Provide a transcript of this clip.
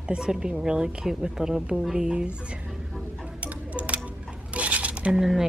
This would be really cute with little booties. And then they